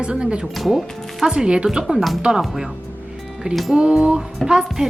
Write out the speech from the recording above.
쓰는 게 좋고 사실 얘도 조금 남더라고요. 그리고 파스텔.